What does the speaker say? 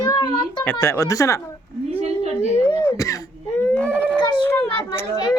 ఎత్త వద్దు సనా. కష్టం.